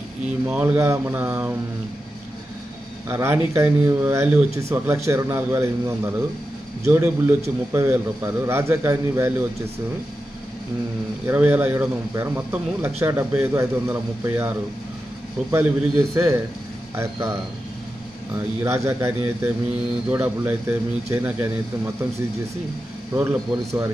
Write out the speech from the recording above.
ఈ మామూలుగా మన రాణి కాయిన్ వాల్యూ వచ్చేసి 1,24,800, జోడే బుల్లి వచ్చి 30,000 రూపాయలు, రాజా కాయిన్ వాల్యూ వచ్చేసి 20,736, మొత్తము 1,75,536 రూపాయలు విలువ చేసే ఆ యొక్క ఈ రాజా కాయిన్ అయితే మీ జోడా బుల్ అయితే మీ చైనా కాయిన్ అయితే మొత్తం సీజ్ చేసి రూరల్ పోలీసు వారికి.